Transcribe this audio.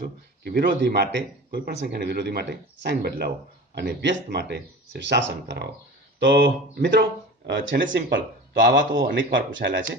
કે વિરોધી માટે, કોઈ પણ સંખ્યાના વિરોધી માટે સાઇન બદલાવો અને વ્યસ્ત માટે શીર્ષાસન કરાવો. તો મિત્રો, છે ને સિમ્પલ? તો આવા તો અનેક વાર પૂછાયેલા છે.